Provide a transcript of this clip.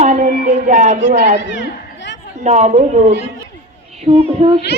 আনন্দে জাগো আজি নব রবি শুভ্র।